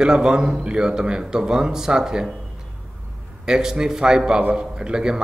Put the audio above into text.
પેલા વન લ્યો તમે, તો વન સાથે એક્સની ફાઈવ પાવર એટલે કે.